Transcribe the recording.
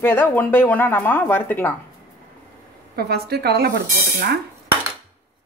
இப்போ இதை one by ஒன்னாக நம்ம வறுத்துக்கலாம். இப்போ ஃபஸ்ட்டு கடலைப்பருப்பு போட்டுக்கலாம்.